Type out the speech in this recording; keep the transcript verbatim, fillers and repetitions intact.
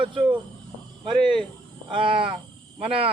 మరి మన.